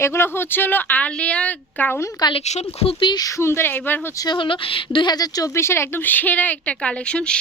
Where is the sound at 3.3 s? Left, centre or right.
Left.